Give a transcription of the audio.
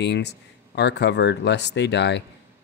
Beings are covered, lest they die.